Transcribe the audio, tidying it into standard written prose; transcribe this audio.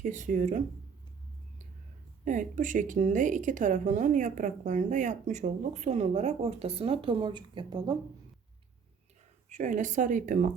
Kesiyorum. Evet, bu şekilde iki tarafının yapraklarını da yapmış olduk. Son olarak ortasına tomurcuk yapalım. Şöyle sarı ipimi